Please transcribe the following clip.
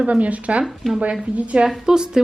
Wam jeszcze, no bo jak widzicie, tu z tyłu.